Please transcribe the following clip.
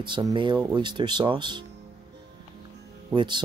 Some mayo oyster sauce with